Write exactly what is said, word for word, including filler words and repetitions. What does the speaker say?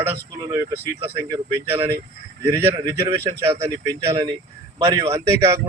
Model స్కూళ్ళలో యొక్క సీట్ల సంఖ్యను పెంచాలని, రిజర్ రిజర్వేషన్ శాతాన్ని పెంచాలని, మరియు అంతేకాకుండా.